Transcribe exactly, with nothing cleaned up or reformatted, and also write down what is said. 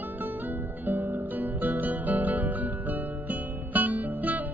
(no speech)